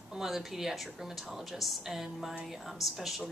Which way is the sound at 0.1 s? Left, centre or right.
Centre.